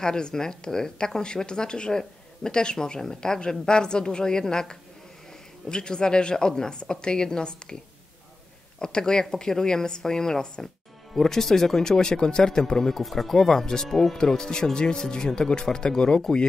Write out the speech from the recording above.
Charyzmę, taką siłę, to znaczy, że my też możemy, tak? Że bardzo dużo jednak w życiu zależy od nas, od tej jednostki, od tego, jak pokierujemy swoim losem. Uroczystość zakończyła się koncertem Promyków Krakowa, zespołu, który od 1994 roku.